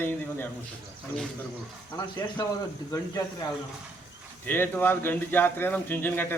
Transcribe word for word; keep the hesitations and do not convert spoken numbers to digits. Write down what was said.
ಒಂದು ಎರಡು ಮೂರು ಸಲ ಕರುಗಳು. ಅಣ್ಣ, ಶ್ರೇಷ್ಠವಾದ ಗಂಡು ಜಾತ್ರೆ ಯಾವುದು? ಸ್ಟೇಟ್ವಾದ ಗಂಡು ಜಾತ್ರೆ ನಮ್ಮ ಚುಂಚನಕಟ್ಟೆ.